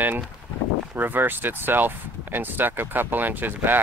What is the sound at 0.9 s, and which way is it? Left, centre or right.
Speech, right.